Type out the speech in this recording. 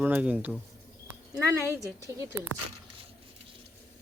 না কিন্তু। না না, এই যে ঠিকই তুলছি।